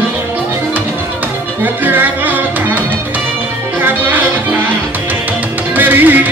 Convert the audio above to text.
Mo kíra mọ́ta, mọ́ta, lórí.